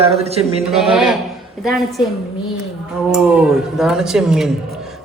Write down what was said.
വേറെ ചെമ്മീൻ. ഇതാണ് ചെമ്മീൻ. ഓ, ഇതാണ് ചെമ്മീൻ.